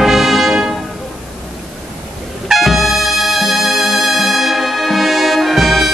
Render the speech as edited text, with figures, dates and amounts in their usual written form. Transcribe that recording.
(no speech)